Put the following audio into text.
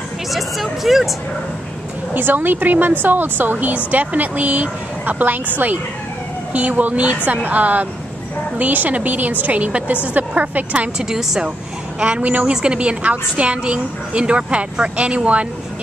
He's just so cute. He's only 3 months old, so he's definitely a blank slate. He will need some leash and obedience training, but this is the perfect time to do so. And we know he's going to be an outstanding indoor pet for anyone.